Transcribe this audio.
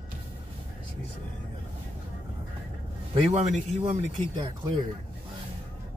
She said, but he want me to keep that clear. Like,